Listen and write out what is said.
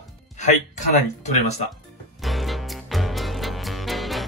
はい、かなり取れました。